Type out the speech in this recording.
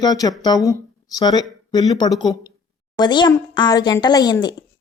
చెప్తావు. సరే, వెళ్ళి పడుకో. ఉదయం 6 గంటలయ్యింది.